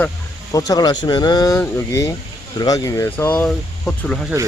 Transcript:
도착을 하시면은 여기 들어가기 위해서 호출을 하셔야.